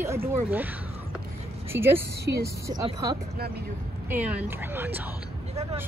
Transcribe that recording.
Adorable. She is a pup and 3 months old.